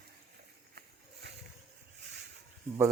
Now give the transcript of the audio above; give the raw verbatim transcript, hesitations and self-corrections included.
बघ.